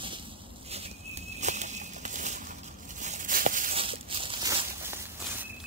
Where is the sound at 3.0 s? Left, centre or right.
Right; by 5.4 s centre.